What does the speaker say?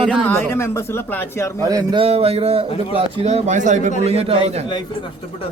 1000 members ഉള്ള പ്ലാച്ചി army. അത് എന്റെ ഭയങ്കര ഇത് പ്ലാച്ചിയിലെ ഭയങ്കര സൈബർ ബുള്ളിങ് ആയിട്ടാണ് ഞാൻ. ലൈഫിൽ കഷ്ടപ്പെട്ട്.